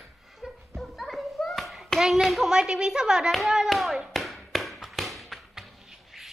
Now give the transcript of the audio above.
Nhanh lên không ai TV sắp vào đến nơi rồi.